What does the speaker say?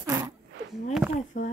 Why is my